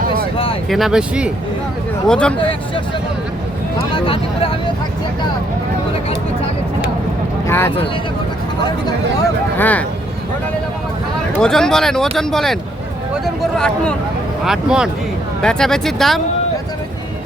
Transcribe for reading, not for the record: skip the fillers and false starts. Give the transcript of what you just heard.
কেনা বেশি। ওজন? আচ্ছা, হ্যাঁ, ওজন বলেন, ওজন বলেন। ওজন করবো 8 মণ। 8 মণ। বেচা বেচির দাম?